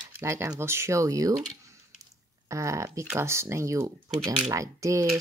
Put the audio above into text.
Like I will show you, because then you put them like this.